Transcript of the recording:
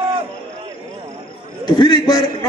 तो फिर एक बार।